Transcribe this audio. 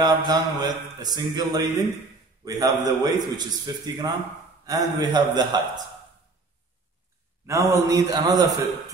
Are done with a single reading. We have the weight, which is 50 gram, and we have the height. Now we'll need another.